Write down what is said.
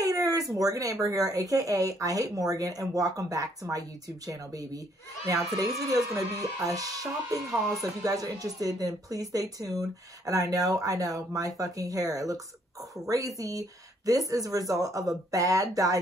Haters, Morgan Amber here, aka I Hate Morgan, and welcome back to my YouTube channel, baby. Now, today's video is going to be a shopping haul, so if you guys are interested, then please stay tuned. And I know, my fucking hair, it looks crazy. This is a result of a bad dye.